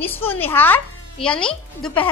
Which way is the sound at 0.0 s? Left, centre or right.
Centre.